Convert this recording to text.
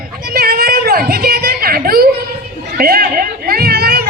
તમે અમારે રોધી ગયા તો કાઢું. હે? તમે અમારે.